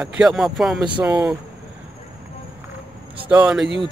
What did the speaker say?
I kept my promise on starting a